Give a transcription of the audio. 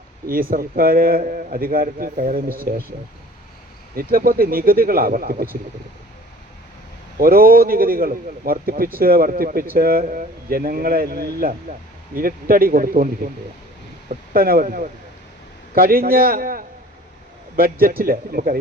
ഈ സർക്കാർ അധികാരത്തിൽ കയറിയതിന് ശേഷം നിരവധി നികുതികളാണ് വർദ്ധിപ്പിച്ചിരിക്കുന്നത്. ഓരോ നികുതികളും വർദ്ധിപ്പിച്ച് വർദ്ധിപ്പിച്ച് ജനങ്ങളെല്ലാം ഇരുട്ടടി കൊടുത്തുകൊണ്ടിരിക്കുകയാണ്. ഒട്ടനവധി. കഴിഞ്ഞ ബഡ്ജറ്റിൽ നമുക്കറിയാം.